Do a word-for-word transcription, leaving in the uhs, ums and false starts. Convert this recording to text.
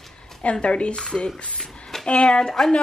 And thirty-six. And I know